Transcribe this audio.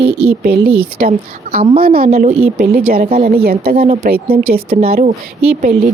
ఈ పెళ్ళి ఇష్టం. అమ్మా నాన్నలు ఈ పెళ్లి జరగాలని ఎంతగానో ప్రయత్నం చేస్తున్నారు. ఈ పెళ్లి.